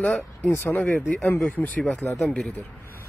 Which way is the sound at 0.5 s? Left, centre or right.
Left.